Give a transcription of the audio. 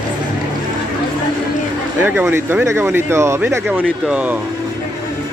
Mira qué bonito, mira qué bonito, mira qué bonito.